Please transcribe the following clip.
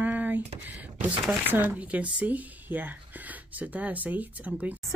Postpartum, you can see, yeah. So that's it. I'm going.